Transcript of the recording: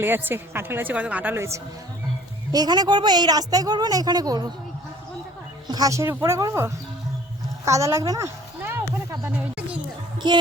যাচ্ছে কাঁঠাল গাছে কত কাঁঠাল হয়েছে। এখানে করবো, এই রাস্তায় করবো না এখানে করবো? ঘাসের উপরে করবো? কাদা লাগবে না? না, ওখানে কাদা নেই। কি?